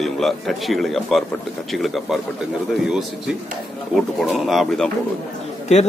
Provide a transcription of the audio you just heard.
இவங்களா கட்சிகளுக்கு அப்பாற்பட்டுங்கிறத யோசிச்சு ஓட்டு போடணும். நான் அப்படிதான் போடுவேன். தேர்தல்.